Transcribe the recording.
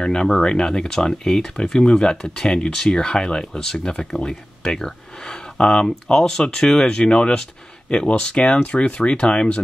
Number. Right now I think it's on 8, but if you move that to 10, you'd see your highlight was significantly bigger. Also too, as you noticed, it will scan through 3 times.